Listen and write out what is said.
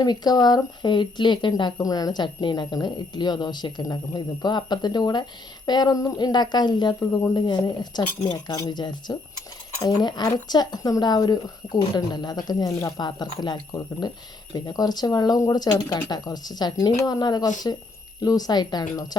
മിക്കവാറും ഇഡ്ഡലിയൊക്കെ ഉണ്ടാക്കുമ്പോഴാണ് ചട്നി ഉണ്ടാക്കുന്നത്. ഇഡ്ഡലിയോ ദോശയൊക്കെ ഉണ്ടാക്കുമ്പോൾ. ഇതിപ്പോൾ അപ്പത്തിന്റെ കൂടെ വേറൊന്നും ഉണ്ടാക്കാനില്ലാത്തത് കൊണ്ട് ഞാൻ ചട്നി ആക്കാമെന്ന് വിചാരിച്ചു. അങ്ങനെ അരച്ച നമ്മുടെ ആ ഒരു കൂട്ടുണ്ടല്ലോ, അതൊക്കെ ഞാനിത് ആ പാത്രത്തിലാക്കി കൊടുക്കുന്നുണ്ട്. പിന്നെ കുറച്ച് വെള്ളവും കൂടെ ചേർക്കാം കേട്ടോ. കുറച്ച് ചട്നി എന്ന് പറഞ്ഞാൽ കുറച്ച് ലൂസായിട്ടാണല്ലോ.